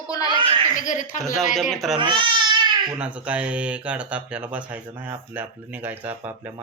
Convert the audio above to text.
कोणाला की तुम्ही घरी थांबला नाही तर जाऊ द्या मित्रांनो, कोणाचं काय काढत आपल्याला बसायचं नाही, आपलं आपलं निघायचं आपापल्या.